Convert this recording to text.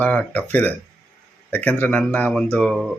Tough ಇದೆ. ಯಾಕೆಂದರೆ ನನ್ನ ಒಂದು.